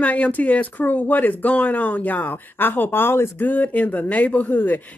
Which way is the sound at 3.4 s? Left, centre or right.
Left.